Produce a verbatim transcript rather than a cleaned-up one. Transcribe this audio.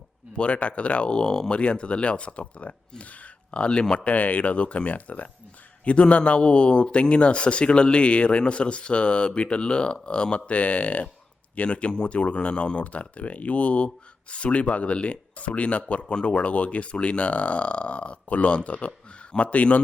Phorate ಹಾಕಿದ್ರೆ ಅವು ಮರಿ ಹಂತದಲ್ಲಿ ಅವು ಸತ್ತೋಗ್ತದೆ, ಅಲ್ಲಿ ಮೊಟ್ಟೆ ಇಡೋದು ಕಮ್ಮಿ ಆಗ್ತದೆ. ಇದನ್ನು ನಾವು ತೆಂಗಿನ ಸಸಿಗಳಲ್ಲಿ ರೈನೋಸರಸ್ ಬೀಟಲ್ ಮತ್ತು ಏನು ಕೆಂಪು ಮೂತಿ ಹುಳುಗಳನ್ನ ನಾವು ನೋಡ್ತಾ ಇರ್ತೇವೆ. ಇವು ಸುಳಿ ಭಾಗದಲ್ಲಿ ಸುಳಿನ ಕೊರ್ಕೊಂಡು ಒಳಗೋಗಿ ಸುಳಿನ ಕೊಲ್ಲುವಂಥದ್ದು. ಮತ್ತು ಇನ್ನೊಂದು.